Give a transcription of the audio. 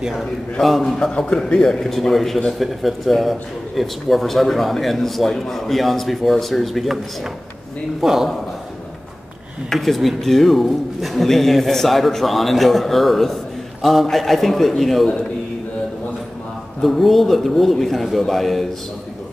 How could it be a continuation if War for Cybertron ends like eons before a series begins? Well, because we do leave Cybertron and go to Earth. I think that, you know, the rule that we kind of go by is,